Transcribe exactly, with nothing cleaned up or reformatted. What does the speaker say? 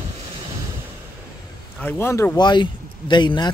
I wonder why they not.